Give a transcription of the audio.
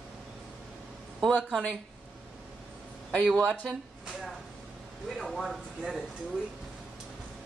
Look, honey. Are you watching? Yeah. We don't want him to get it, do we?